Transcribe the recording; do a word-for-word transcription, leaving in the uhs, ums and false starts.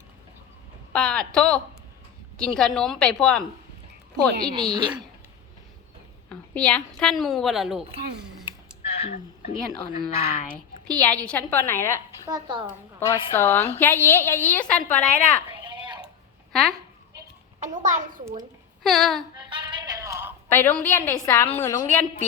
ปาดโท กินขนมไปพร้อม โพดอีหลี อ้าวพี่ยะท่านมูบ่ล่ะลูก อืมเรียนออนไลน์ พี่ยาอยู่ชั้นปไหนละ ก็สองค่ะ ปสองยายียายีอยู่ชั้นปไหนละ ฮะ อนุบาลศูนย์ เฮ้อ ไปโรงเรียนได้สามมื้อโรงเรียนปิด